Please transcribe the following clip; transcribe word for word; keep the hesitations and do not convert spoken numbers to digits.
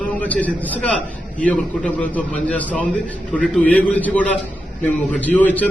సులభంగా చేసే దిశగా ఈ యొక్క కూటమి ప్రభుత్వం పనిచేస్తా ఉంది. ట్వంటీ టూ ఏ గురించి కూడా మేము ఒక జీవో ఇచ్చాం.